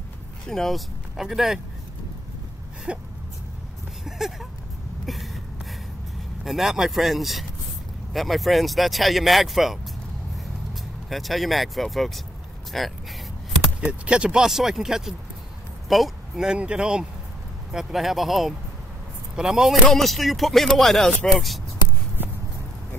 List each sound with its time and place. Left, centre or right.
0.5 s speech: centre
2.9 s speech: centre
4.0 s a sound: centre
6.4 s speech: centre
11.1 s speech: centre
14.0 s speech: centre
17.7 s speech: centre
22.2 s a sound: right